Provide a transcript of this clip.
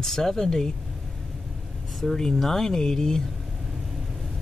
70, 3980.